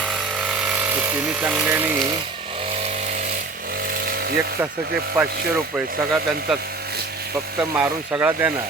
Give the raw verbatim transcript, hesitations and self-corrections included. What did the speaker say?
तर तिन्ही चांगल्यानी एक तासाचे पाचशे रुपये सगळा त्यांचाच, फक्त मारून सगळा देणार.